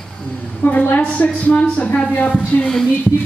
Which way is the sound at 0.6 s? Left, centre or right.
Left.